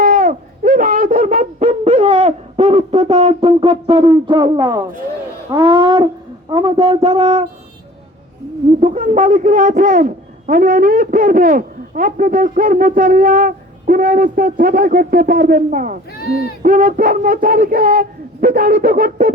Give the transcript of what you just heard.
ইবাদতের মাধ্যম দিয়ে পবিত্রতা অর্জন করতে হবে ইনশাআল্লাহ। আর আমাদের যারা দোকান মালিকরা আছেন, আমি অনুরোধ করব, আপনাদের কর্মচারীরা কোনো অবস্থায় ছাঁটাই করতে পারবেন না, কোন কর্মচারীকে বিতাড়িত করতে।